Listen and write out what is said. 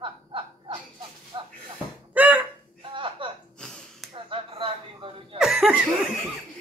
ተሰራልኝ በሉኛ።